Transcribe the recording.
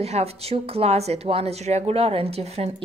We have two closet. One is regular and different.